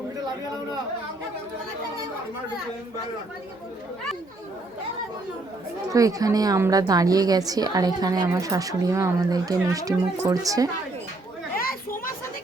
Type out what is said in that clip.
তো এখানে আমরা দাঁড়িয়ে গেছি, আর এখানে আমার শাশুড়ি মা আমাদেরকে মিষ্টিমুখ করছে।